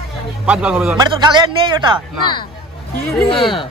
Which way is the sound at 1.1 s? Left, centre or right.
Centre.